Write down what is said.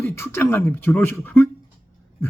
어디 출장 갔는데 전화 오시고, 응?